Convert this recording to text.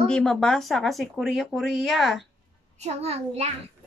Hindi mabasa kasi Korea, Korea. Shanghangla.